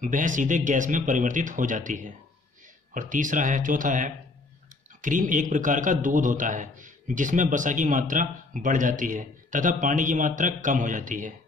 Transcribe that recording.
वह सीधे गैस में परिवर्तित हो जाती है। और तीसरा है, चौथा है, क्रीम एक प्रकार का दूध होता है जिसमें वसा की मात्रा बढ़ जाती है तथा पानी की मात्रा कम हो जाती है।